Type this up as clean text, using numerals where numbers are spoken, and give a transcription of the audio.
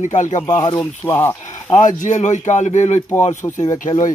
निकाल के बाहर ओम स्वाहा। आज जेल होई काल बेल होई पर सोचे खेल होई।